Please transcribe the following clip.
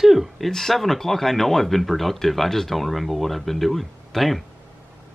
It's 7 o'clock. I know I've been productive. I just don't remember what I've been doing. Damn.